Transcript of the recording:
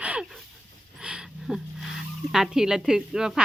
นาทีระทึกว่าพา